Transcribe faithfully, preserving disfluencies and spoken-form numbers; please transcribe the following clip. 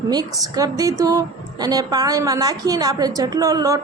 Mix કરી દીધું અને પાણીમાં નાખીને આપણે જેટલો લોટ.